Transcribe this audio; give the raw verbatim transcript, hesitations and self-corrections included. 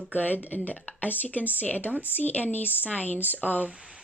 Good, and as you can see, I don't see any signs of